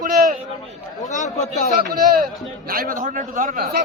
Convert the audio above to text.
লাইভে ধর না, একটু ধর না।